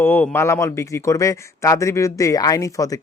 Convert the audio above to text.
ও মালামাল বিক্রি করবে তাদের বিরুদ্ধে আইনি পদক্ষেপ।